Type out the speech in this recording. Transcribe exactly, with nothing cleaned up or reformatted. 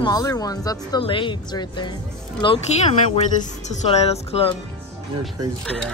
Smaller ones. That's the legs right there. Low key, I might wear this to Soraida's club. You're crazy for that.